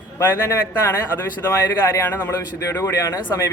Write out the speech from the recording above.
അപ്പോൾ അത് തന്നെ വ്യക്തമാണ്, അത് വിശുദ്ധമായൊരു കാര്യമാണ്. നമ്മൾ വിശുദ്ധിയോട് കൂടിയാണ് സമീപിക്കുന്നത്.